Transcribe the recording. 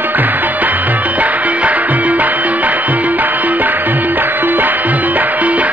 (no speech)